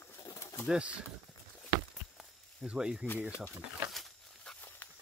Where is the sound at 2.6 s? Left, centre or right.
Centre.